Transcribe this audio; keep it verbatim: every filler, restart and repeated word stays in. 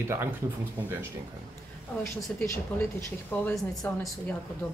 Anknüpfungspunkte entstehen können. Što se tiče političkih poveznica, one su jako dobro.